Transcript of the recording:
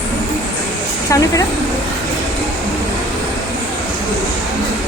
সামনে ফেরো।